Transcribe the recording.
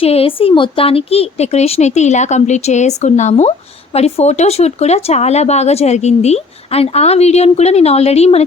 చేసి మొత్తానికి డెకరేషన్ అయితే ఇలా కంప్లీట్ చేసుకున్నాము. వాడి ఫోటో షూట్ కూడా చాలా బాగా జరిగింది. అండ్ ఆ వీడియోని కూడా నేను ఆల్రెడీ మన